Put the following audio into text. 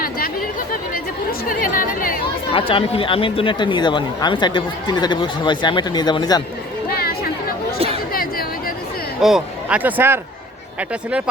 জাবিরের কথা বলে যে পুরস্কার না নিলে। আচ্ছা, আমি একজন একটা নিয়ে যাবানি। আমি চারটে তিনটে চারটে পুরস্কার পাইছি, আমি একটা নিয়ে যাবানি, যান। না, সান্ত্বনা পুরস্কার দিতে যে ওইটা দিছে। ও আচ্ছা স্যার, একটা ছেলের।